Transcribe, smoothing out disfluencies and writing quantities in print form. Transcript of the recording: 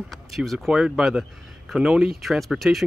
She was acquired by the Cononi Transportation